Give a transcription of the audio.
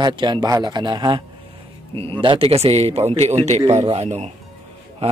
Lahat yan, bahala ka na ha. Dati kasi paunti-unti para ano.